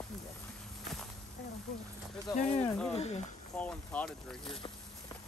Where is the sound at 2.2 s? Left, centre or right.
Centre.